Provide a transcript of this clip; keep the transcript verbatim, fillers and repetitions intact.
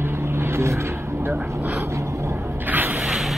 Yeah. Yeah.